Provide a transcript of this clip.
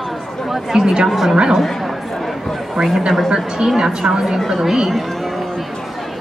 Excuse me, Jocelyn Reynolds, wearing hip number 13, now challenging for the lead.